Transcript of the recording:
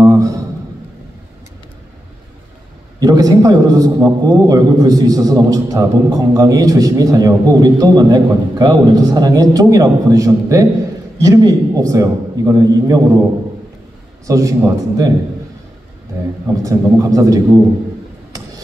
이렇게 생파 열어줘서 고맙고 얼굴 볼 수 있어서 너무 좋다. 몸 건강히 조심히 다녀오고 우리 또 만날 거니까 오늘도 사랑해 쫑이라고 보내주셨는데 이름이 없어요. 이거는 익명으로 써주신 것 같은데, 네, 아무튼 너무 감사드리고.